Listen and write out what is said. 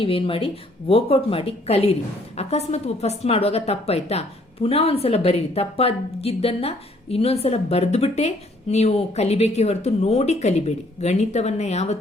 ನೀವೇನು ಮಾಡಿ, ವರ್ಕೌಟ್ ಮಾಡಿ ಕಲೀರಿ. ಅಕಸ್ಮಾತ್ ಫಸ್ಟ್ ಮಾಡುವಾಗ ತಪ್ಪಾಯ್ತಾ, ಪುನಃ ಒಂದ್ಸಲ ಬರೀರಿ. ತಪ್ಪಾಗಿದ್ದನ್ನು ಇನ್ನೊಂದ್ಸಲ ಬರೆದ್ಬಿಟ್ಟೆ ನೀವು ಕಲಿಬೇಕೇ ಹೊರತು ನೋಡಿ ಕಲಿಬೇಡಿ. ಗಣಿತವನ್ನು ಯಾವತ್ತೂ.